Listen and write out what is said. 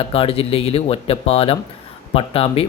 പാലക്കാട് ജില്ലയിൽ ഒറ്റപ്പാലം, പട്ടാമ്പി.